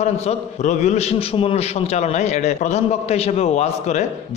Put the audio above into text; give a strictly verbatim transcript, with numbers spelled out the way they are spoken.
কনফারেন্সত রবিউল হোসেন সুমনের সঞ্চালনায় এড়ে প্রধান বক্তা হিসেবে ওয়াজ করে।